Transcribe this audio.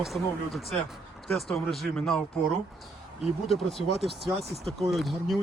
Встановлювати це в тестовому режимі на опору і буде працювати в зв'язці з такою гарню.